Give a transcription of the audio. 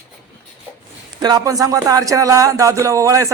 तर आपण सांगू आता अर्चनाला दादूला ओवाळायसाठी.